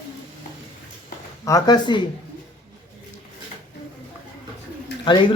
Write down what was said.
আকাশি। আর এইগুলো।